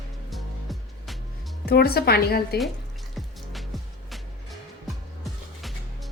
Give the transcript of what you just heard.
थोडंसं पाणी घालते.